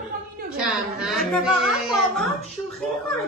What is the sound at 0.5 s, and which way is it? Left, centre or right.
Speech, centre.